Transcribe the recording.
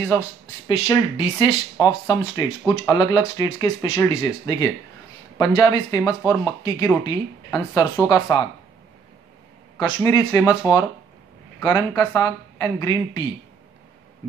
Of special dishes of some states, कुछ अलग अलग स्टेट्स के स्पेशल डिशेस। देखिए, पंजाब is famous for मक्की की रोटी एंड सरसों का साग। Kashmir is famous for Karan का साग and green tea.